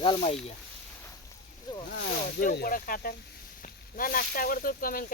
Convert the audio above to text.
ગાલમાં આવી ગયા. જુઓ, જુઓ, કેવું પડે ખાતર. ના નાખતા આવડતું તો કમેન્ટ.